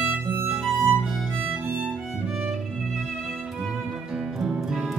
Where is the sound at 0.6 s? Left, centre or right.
Centre.